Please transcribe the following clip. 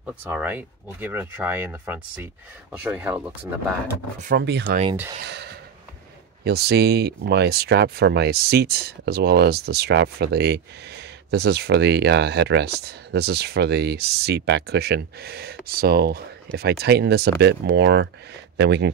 Looks all right. We'll give it a try in the front seat. I'll show you how it looks in the back. From behind, you'll see my strap for my seat, as well as the strap for the, this is for the headrest. This is for the seat back cushion. So if I tighten this a bit more, then we can